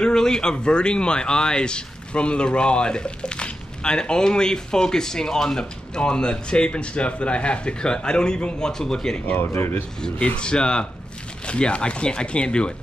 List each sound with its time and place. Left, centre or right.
0.0 s speech: centre
9.4 s speech: left
10.0 s speech: left